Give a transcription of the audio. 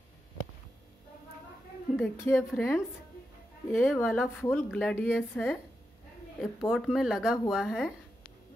देखिए फ्रेंड्स, ये वाला फूल ग्लैडियस है, ये पॉट में लगा हुआ है।